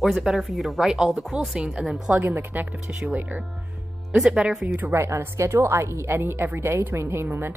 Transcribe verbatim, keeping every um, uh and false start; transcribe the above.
Or is it better for you to write all the cool scenes and then plug in the connective tissue later? Is it better for you to write on a schedule, that is any every day to maintain momentum?